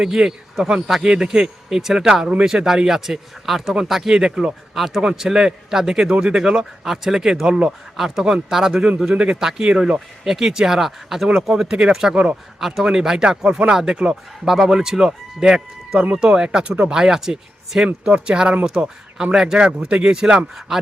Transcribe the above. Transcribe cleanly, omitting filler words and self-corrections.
গিয়ে তখন তাকিয়ে দেখে এই ছেলেটা রুমে এসে দাঁড়িয়ে আছে। আর তখন তাকিয়ে দেখলো, আর তখন ছেলেটা দেখে দৌড় দিতে গেল আর ছেলেকে ধরলো। আর তখন তারা দুজন দুজন দিকে তাকিয়ে রইলো, একই চেহারা। আর তখন বললো, কবে থেকে ব্যবসা করো? আর তখন এই ভাইটা কল্পনা দেখলো, বাবা বলেছিল, দেখ তোর মতো একটা ছোট ভাই আছে, সেম তোর চেহারার মতো, আমরা এক জায়গায় ঘুরতে গিয়েছিলাম আর।